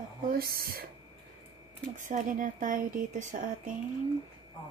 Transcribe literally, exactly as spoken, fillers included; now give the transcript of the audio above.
Tapos, magsali na tayo dito sa ating